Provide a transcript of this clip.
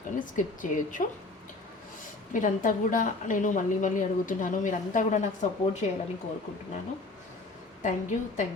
Skip చేయొచ్చు. మీరంతా కూడా నేను మళ్ళీ మళ్ళీ అడుగుతున్నాను, మీరంతా కూడా నాకు సపోర్ట్ చేయాలని కోరుకుంటున్నాను. Thank you, thank.